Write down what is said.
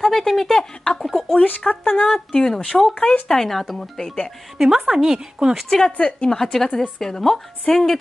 食べてみて、あ、ここ美味しかったなっていうのを紹介したいなと思っていて、でまさにこの7月、今8月ですけれども、先月。